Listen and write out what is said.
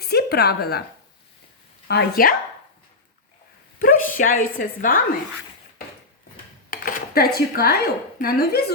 Всі правила. А я прощаюся з вами та чекаю на нові.